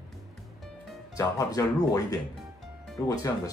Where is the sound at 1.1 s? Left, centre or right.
Centre.